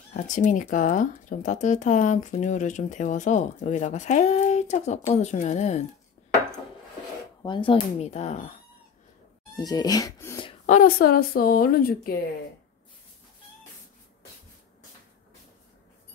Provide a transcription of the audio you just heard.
아침이니까 좀 따뜻한 분유를 좀 데워서 여기다가 살짝 섞어서 주면은 완성입니다. 이제 알았어, 알았어. 얼른 줄게.